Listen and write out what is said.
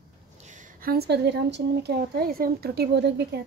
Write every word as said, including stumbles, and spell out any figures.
हंस पद विराम चिन्ह में क्या होता है, इसे हम त्रुटि बोधक भी कहते।